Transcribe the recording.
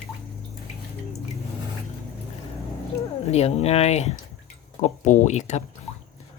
เลี้ยงง่ายกว่าปูอีกครับ